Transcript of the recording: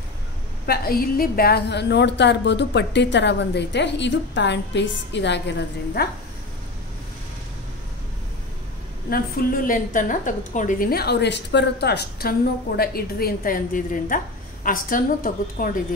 ಇಲ್ಲಿ ಬ್ಯಾಗ್ ನೋಡ್ತಾ ಇರ್ಬೋದು, ಪಟ್ಟಿ ಥರ ಬಂದೈತೆ. ಇದು ಪ್ಯಾಂಟ್ ಪೀಸ್ ಇದಾಗಿರೋದ್ರಿಂದ ನಾನು ಫುಲ್ಲು ಲೆಂತನ್ನು ತೆಗೆದುಕೊಂಡಿದ್ದೀನಿ. ಅವ್ರು ಎಷ್ಟು ಬರುತ್ತೋ ಅಷ್ಟನ್ನು ಕೂಡ ಇಡ್ರಿ ಅಂತ ಅಂದಿದ್ರಿಂದ ಅಷ್ಟನ್ನು ತೆಗೆದುಕೊಂಡಿದ್ದೀನಿ.